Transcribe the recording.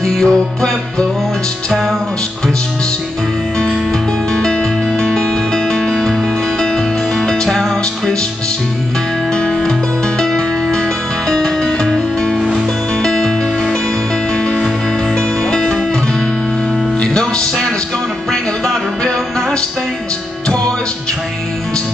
The old Pueblo, it's Taos Christmas Eve. A Taos Christmas Eve. You know Santa's gonna bring a lot of real nice things, toys and trains.